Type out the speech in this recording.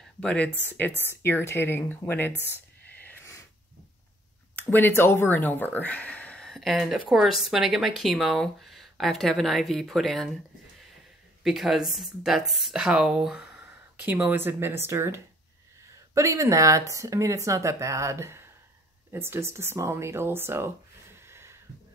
But it's irritating when it's over and over. And of course, when I get my chemo, I have to have an IV put in because that's how chemo is administered. But even that, I mean, it's not that bad. It's just a small needle, so.